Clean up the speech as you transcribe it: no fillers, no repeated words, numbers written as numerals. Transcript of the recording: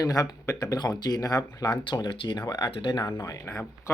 นึงนะครับแต่เป็นของจีนนะครับ ร้านส่งจากจีนนะครับ อาจจะได้นานหน่อยนะครับก็